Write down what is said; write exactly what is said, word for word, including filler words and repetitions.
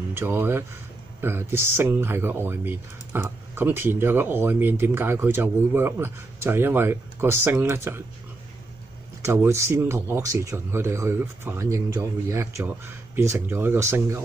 咗誒啲鋅喺佢外面啊。咁填咗佢外面，點解佢就會 work 咧？就係因為個鋅咧就就會先同 oxygen 佢哋去反應咗 react 咗，變成咗一個鋅嘅。